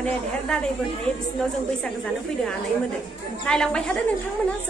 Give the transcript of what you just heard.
माने ढेर दादैफोर थायो, बिसिनाव जों बैसागो जानो फैदों आनै मोनदों। नायलांबाय थादो नोंथांमोना।